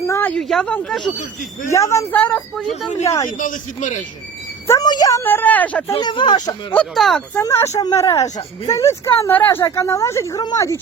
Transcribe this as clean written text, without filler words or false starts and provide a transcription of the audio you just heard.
Знаю, я вам кажу, я вам зараз Чого ж ви не повідомляю. від'єднались від мережі? Це моя мережа, це не ваша. Як це ваша мережа? Отак, це наша мережа. Це людська мережа, яка належить громаді.